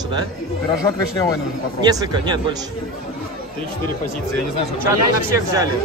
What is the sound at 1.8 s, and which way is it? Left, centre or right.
Speech, centre.